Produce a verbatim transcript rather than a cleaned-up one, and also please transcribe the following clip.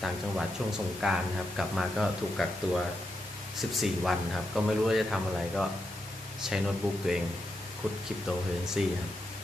ต่างจังหวัดช่วงสงกรานต์ครับ กลับมาก็ถูกกักตัว สิบสี่ วันครับ ก็ไม่รู้ว่าจะทำอะไรก็ ใช้โน้ตบุ๊กตัวเองขุดคริปโตเคอเรนซีครับ